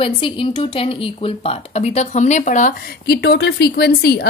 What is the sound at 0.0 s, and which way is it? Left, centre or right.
A woman's voice, left.